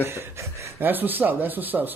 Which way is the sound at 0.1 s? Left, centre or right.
Right.